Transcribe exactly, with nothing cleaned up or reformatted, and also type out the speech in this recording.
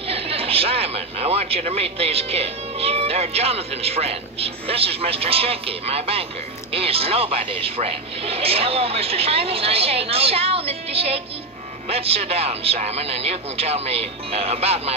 Simon, I want you to meet these kids. They're Jonathan's friends. This is Mister Shaky, my banker. He's nobody's friend. Hello, Mister Shaky. Hi, Mister Shaky. Ciao, Mister Shaky. Let's sit down, Simon, and you can tell me uh, about my